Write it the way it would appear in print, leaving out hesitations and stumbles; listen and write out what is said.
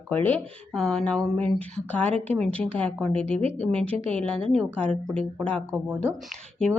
ಹಾಕ್ಕೊಳ್ಳಿ. ನಾವು ಖಾರಕ್ಕೆ ಮೆಣಸಿನ್ಕಾಯಿ ಹಾಕ್ಕೊಂಡಿದ್ದೀವಿ. ಮೆಣಸಿನ್ಕಾಯಿ ಇಲ್ಲಾಂದರೆ ನೀವು ಖಾರದ ಪುಡಿ ಕೂಡ ಹಾಕ್ಕೋಬೋದು. ಇವಾಗ.